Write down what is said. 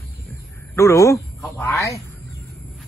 Đu đủ. Không phải.